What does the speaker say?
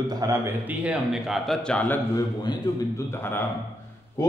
धारा बहती है। हमने कहा था चालक जो है वो है जो विद्युत धारा को